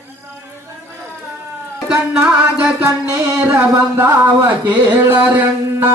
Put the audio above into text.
ಕಣ್ಣಾಗ ಕಣ್ಣೀರ ಬಂದಾವ ಕೇಳರಣ್ಣ.